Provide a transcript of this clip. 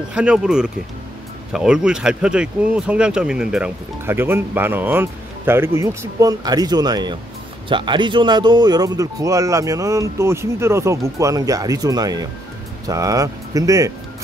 환엽으로 이렇게, 자, 얼굴 잘 펴져 있고 성장점 있는 데랑 보세요. 가격은 10,000원. 자, 그리고 60번 아리조나예요. 자, 아리조나도 여러분들 구하려면은 또 힘들어서 못 구하는 게 아리조나예요. 자, 근데